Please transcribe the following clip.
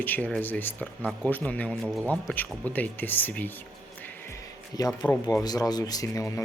Резистор. На кожну неонову лампочку буде йти свій. Я пробував зразу всі неонові.